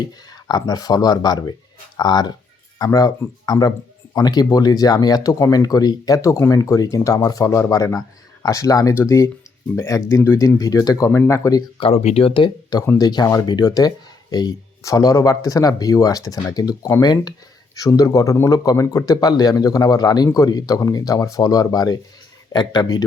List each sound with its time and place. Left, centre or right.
0.3 s speech: centre